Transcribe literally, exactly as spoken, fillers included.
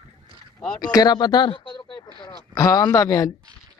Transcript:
केरा पत्थर? हाँ आंदा पिया।